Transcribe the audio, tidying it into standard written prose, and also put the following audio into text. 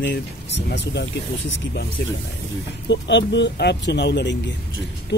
ने समाज सुधार की कोशिश की बामसेफ बनाया, तो अब आप चुनाव लड़ेंगे तो।